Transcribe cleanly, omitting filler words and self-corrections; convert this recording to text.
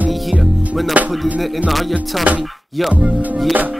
Yeah, when I'm putting it in all your tummy. Yo, yeah.